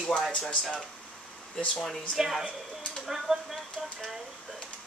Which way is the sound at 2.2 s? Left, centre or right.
Centre.